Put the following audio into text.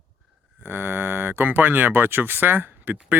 Компанія "Бачу все". Підписуйтесь.